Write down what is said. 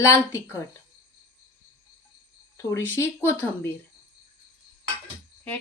लाल तिखट, थोडीशी कोथिंबीर. हे.